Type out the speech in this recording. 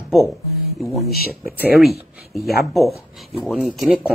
Ìwọ ni Ṣẹ̀pẹ̀tẹ́rì, Ìyábọ̀, ìwọ ni kinní kan.